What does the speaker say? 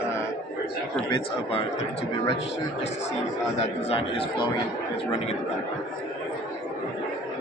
upper bits of our 32-bit register just to see that design is flowing and is running in the background.